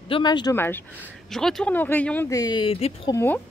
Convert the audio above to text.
Dommage, dommage. Je retourne au rayon des promos.